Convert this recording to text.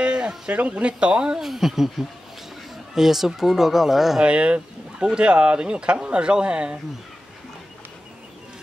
Sẽ giống cũng đi to. Bây giờ số bú đồ có lỡ. Bú thế à, tự nhiên khắn là rau hè.